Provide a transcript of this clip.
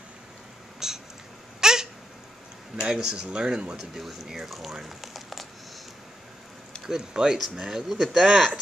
Magnus is learning what to do with an ear corn. Good bites, Mag. Look at that!